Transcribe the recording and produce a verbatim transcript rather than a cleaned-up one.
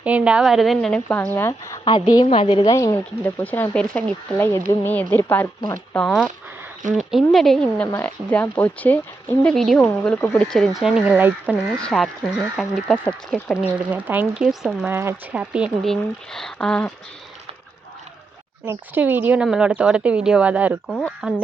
ஏன்டா வருதுன்னு நினைப்பாங்க. அதே மாதிரி தான் எங்களுக்கு இந்த போச்சு. நாங்கள் பெருசாக கிஃப்டெல்லாம் எதுவுமே எதிர்பார்க்க மாட்டோம். இந்த டே இந்த மாதிரி தான் போச்சு. இந்த வீடியோ உங்களுக்கு பிடிச்சிருந்துச்சுன்னா நீங்கள் லைக் பண்ணுங்கள், ஷேர் பண்ணுங்கள், கண்டிப்பாக சப்ஸ்கிரைப் பண்ணி விடுங்க. Thank you so much. Happy ending. Next video நம்மளோட தோட்டத்து வீடியோவாக தான் இருக்கும். அந்த.